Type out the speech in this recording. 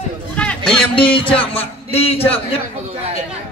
Anh em đi chậm ạ, đi chậm nhé.